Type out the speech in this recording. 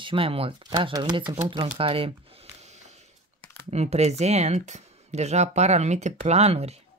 Și mai mult, da? Și ajungeți în punctul în care în prezent deja apar anumite planuri.